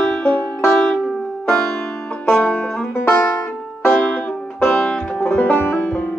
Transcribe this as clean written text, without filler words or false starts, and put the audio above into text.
(no speech)